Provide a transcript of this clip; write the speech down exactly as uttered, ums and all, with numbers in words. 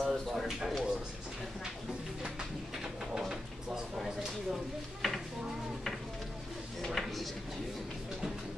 Divided by four. As far as I can go. Two.